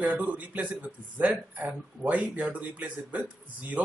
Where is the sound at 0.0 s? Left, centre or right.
Right.